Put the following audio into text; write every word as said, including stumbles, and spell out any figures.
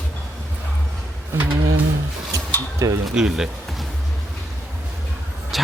อืม เจออย่างอื่นเลย